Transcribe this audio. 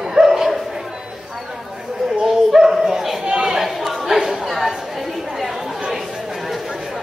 A little old.